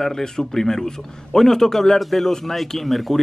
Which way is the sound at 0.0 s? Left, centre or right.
Centre.